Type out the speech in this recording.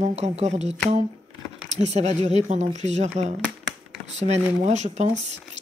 Manque encore de temps et ça va durer pendant plusieurs semaines et mois, je pense.